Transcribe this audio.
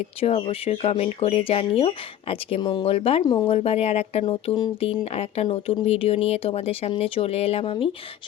দেখছো অবশ্যই কমেন্ট করে জানিও। আজকে মঙ্গলবার, মঙ্গলবারে আর একটা নতুন দিন আর একটা নতুন ভিডিও নিয়ে তোমাদের সামনে চলে এলাম আমি।